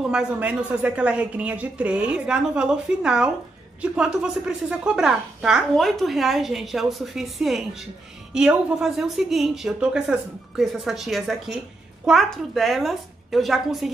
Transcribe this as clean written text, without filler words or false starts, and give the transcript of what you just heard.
Mais ou menos fazer aquela regrinha de 3, chegar no valor final de quanto você precisa cobrar, tá? Com R$ 8, gente, é o suficiente. E eu vou fazer o seguinte, eu tô com essas fatias aqui, 4 delas eu já consegui.